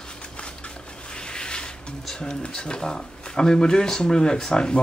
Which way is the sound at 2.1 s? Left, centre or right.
Centre.